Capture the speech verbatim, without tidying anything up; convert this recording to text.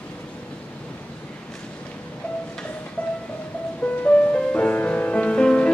(no speech)